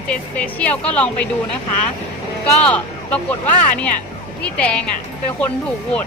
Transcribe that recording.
J Special ก็ลองไปดูนะคะ ก็ปรากฏว่าเนี่ยพี่แจงอ่ะเป็นคนถูกโหวต